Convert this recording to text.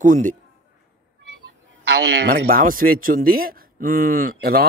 ఉంది. అవును. మనకి భావస్వేచ్ఛ ఉంది.